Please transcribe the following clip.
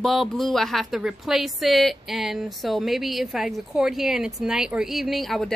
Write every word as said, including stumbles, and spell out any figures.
Bulb blew, I have to replace it. And so maybe if I record here and it's night or evening, I would